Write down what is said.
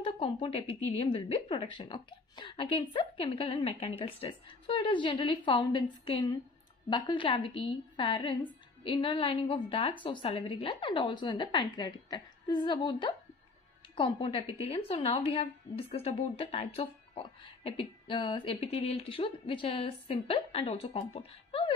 The compound epithelium will be protection, okay, against the chemical and mechanical stress. So it is generally found in skin, buccal cavity, pharynx, inner lining of ducts of salivary gland, and also in the pancreatic duct. This is about the compound epithelium. So now we have discussed about the types of epithelial tissue, which is simple and also compound. Now we